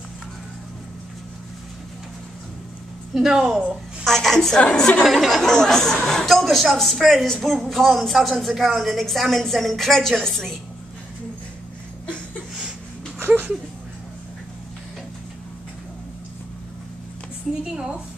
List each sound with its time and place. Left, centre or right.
3.2 s a woman's voice: centre
5.0 s a woman's voice: centre
17.5 s a sound: centre